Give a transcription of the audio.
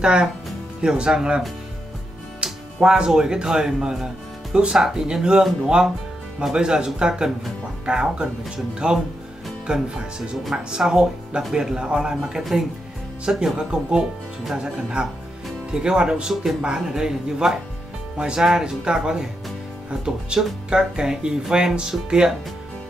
Ta hiểu rằng là qua rồi cái thời mà là hữu xạ tị nhân hương, đúng không? Mà bây giờ chúng ta cần phải quảng cáo, cần phải truyền thông, cần phải sử dụng mạng xã hội, đặc biệt là online marketing. Rất nhiều các công cụ chúng ta sẽ cần học. Thì cái hoạt động xúc tiến bán ở đây là như vậy. Ngoài ra thì chúng ta có thể tổ chức các cái event, sự kiện.